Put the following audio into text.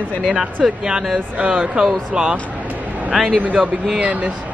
And then I took Yana's coleslaw. I ain't even gonna begin to